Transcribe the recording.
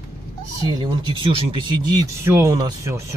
Сели, вон Ксюшенька сидит, все у нас, все.